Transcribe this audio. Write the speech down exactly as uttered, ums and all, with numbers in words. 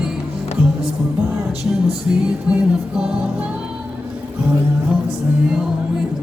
Колись побачимо світ ми навколо, кольоровий знайомий.